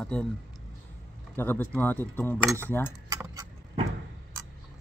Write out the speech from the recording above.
Natin. Kakabit muna natin itong brace niya.